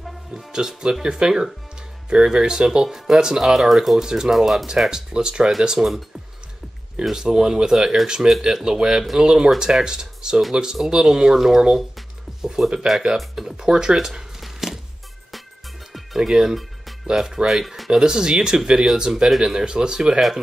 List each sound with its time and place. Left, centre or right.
0.5 s speech: centre
4.0 s speech: centre
4.3 s speech: centre
4.9 s speech: right
7.1 s speech: centre
13.9 s a sound: centre
16.2 s speech: centre
16.5 s music: centre
17.5 s speech: centre